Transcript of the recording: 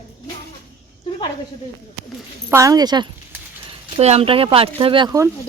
পাড়ান গেছে। তো এই আমটাকে পাড়তে হবে এখন।